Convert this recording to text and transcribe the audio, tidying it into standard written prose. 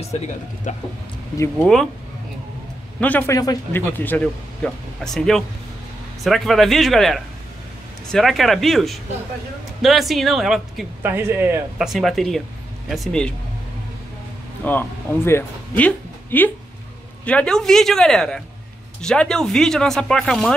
Tá ligado aqui, tá. Ligou. Não, já foi, já foi. Ligou aqui, já deu. Aqui, ó. Acendeu. Será que vai dar vídeo, galera? Será que era BIOS? Não é assim, não. Ela tá sem bateria. É assim mesmo. Ó, vamos ver. Ih, ih. Já deu vídeo, galera. Já deu vídeo a nossa placa-mãe.